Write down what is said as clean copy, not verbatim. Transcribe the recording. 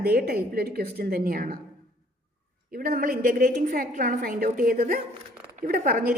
അതേ ടൈപ്പിലൊരു ക്വസ്റ്റ്യൻ തന്നെയാണ്. ഇവിടെ നമ്മൾ ഇൻ്റഗ്രേറ്റിംഗ് ഫാക്ടറാണ് ഫൈൻഡ് ഔട്ട് ചെയ്തത്. ഇവിടെ പറഞ്ഞിരിക്കുന്നത്.